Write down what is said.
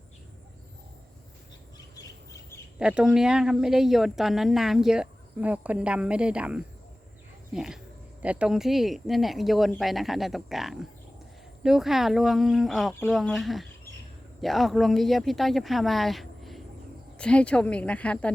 แต่ตรงเนี้ยไม่ได้โยนตอนนั้นน้ำเยอะคนดำไม่ได้ดำ เนี่ย แต่ตรงที่นั่นแหละโยนไปนะคะในตรงกลาง ดูค่ะรวงออกรวงแล้วค่ะ เดี๋ยวออกรวงเยอะๆพี่ต้อยจะพามา ให้ชมอีกนะคะตอน